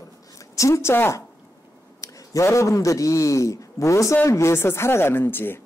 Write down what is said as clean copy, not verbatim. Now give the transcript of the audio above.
진짜 여러분들이 무엇을 위해서 살아가는지.